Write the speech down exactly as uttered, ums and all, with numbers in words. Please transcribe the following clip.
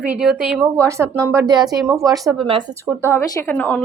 ভিডিওতে imo WhatsApp number দেওয়া আছে, ইমো হোয়াটসঅ্যাপে মেসেজ করতে হবে, সেখানে।